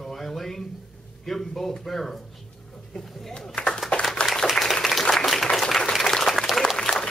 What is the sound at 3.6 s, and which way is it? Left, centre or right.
Speech, left.